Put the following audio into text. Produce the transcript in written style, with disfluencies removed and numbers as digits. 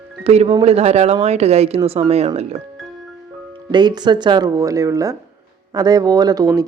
ഇപ്പോൾ ഇരുമ്പുളി ധാരാളമായിട്ട് കായ്ക്കുന്ന സമയമാണല്ലോ. ഡേറ്റ്സ് അച്ചാർ പോലെയുള്ള അതേപോലെ തോന്നിക്കും.